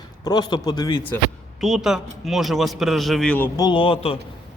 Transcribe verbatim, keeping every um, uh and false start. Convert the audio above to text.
Просто подивіться, тут може у вас приржавіло болото.